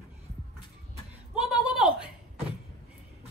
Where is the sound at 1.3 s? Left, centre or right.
Centre.